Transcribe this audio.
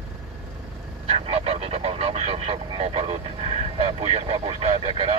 M'ha perdut amb els noms, soc molt perdut. Puges pel costat de Queralt.